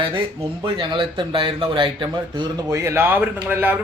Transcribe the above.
അതായത് മുമ്പ് ഞങ്ങളെത്തുണ്ടായിരുന്ന ഒരു ഐറ്റം തീർന്നു പോയി. നിങ്ങളെല്ലാവരും.